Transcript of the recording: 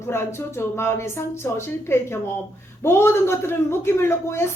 불안, 초조, 마음의 상처, 실패의 경험, 모든 것들은 묶임을 놓고 예수.